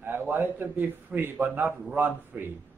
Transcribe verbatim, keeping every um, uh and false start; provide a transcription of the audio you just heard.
I want it to be free, but not run free.